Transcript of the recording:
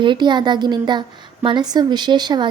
ಭೇಟಿಯಾದಾಗಿನಿಂದ ಮನಸ್ಸು ವಿಶೇಷವಾಗಿ.